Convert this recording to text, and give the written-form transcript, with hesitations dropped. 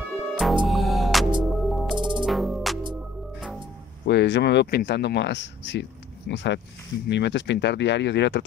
Pues yo me veo pintando más, sí, o sea, mi meta es pintar diario, diario trato.